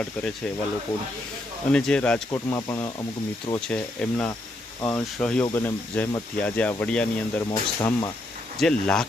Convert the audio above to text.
કરે છે એવા લોકોનું, અને જે રાજકોટમાં પણ અમુક મિત્રો છે એમના સહયોગ અને જહેમતથી આજે આ વડિયાની અંદર મોક્ષધામમાં જે લાખ.